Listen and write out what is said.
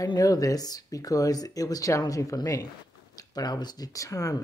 I know this because it was challenging for me, but I was determined.